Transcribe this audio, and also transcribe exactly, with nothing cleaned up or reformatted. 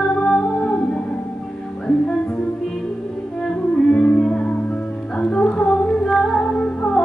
无奈，怨叹自己的运命，人讲风眼。